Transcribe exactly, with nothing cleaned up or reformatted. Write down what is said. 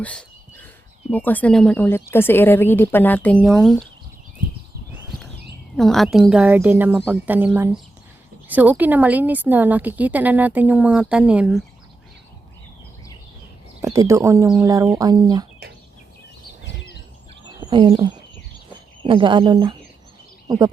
Bukas na naman ulit kasi i-ready pa natin yung yung ating garden na mapagtaniman. So okay na, malinis na. Nakikita na natin yung mga tanim. Pati doon yung laruan niya. Ayun oh. Nagaano na.